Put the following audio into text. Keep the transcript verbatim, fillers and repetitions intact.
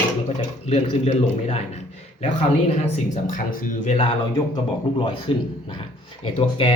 มันก็จะเลื่อนขึ้นเลื่อนลงไม่ได้นะแล้วคราวนี้นะฮะสิ่งสำคัญคือเวลาเรายกกระบอกลูกลอยขึ้นนะฮะไอตัวแก